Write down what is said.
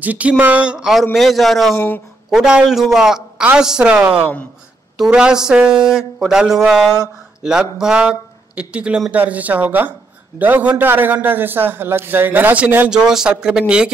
जिठीमा और मैं जा रहा हूँ कोदालधुबा आश्रम। तुरा से कोदालधुबा लगभग 80 किलोमीटर जैसा होगा, 2 घंटा 2.5 घंटा जैसा लग जाएगा। मेरा चैनल जो सब्सक्राइब नहीं।